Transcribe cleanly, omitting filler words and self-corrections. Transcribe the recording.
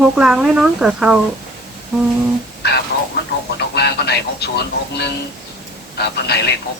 6 ล่างเลยเนาะก็เข้า ครับหกมันหกบนหกล่างเพิ่นให้60 61เพิ่นให้เลขหก